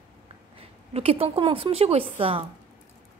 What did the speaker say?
루키 똥구멍 숨 쉬고 있어.